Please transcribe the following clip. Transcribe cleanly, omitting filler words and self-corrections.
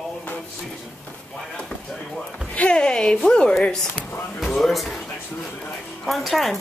Hey, Bluers. Bluers? Long time.